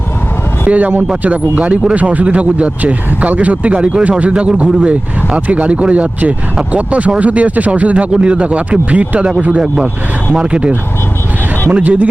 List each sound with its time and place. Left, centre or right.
0.7 s speech: right
10.4 s speech: right
11.7 s speech: right